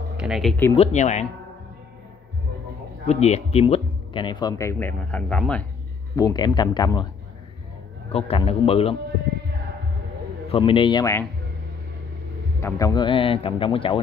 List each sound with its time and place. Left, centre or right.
0.2 s speech: centre
0.7 s speech: left
3.1 s speech: left; by 5.7 s centre
6.1 s speech: centre
8.1 s speech: left
10.5 s speech: centre
12.5 s speech: centre